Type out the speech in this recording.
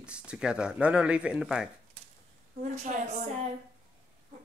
Together. No, no, leave it in the bag. I'm going to try it on. So.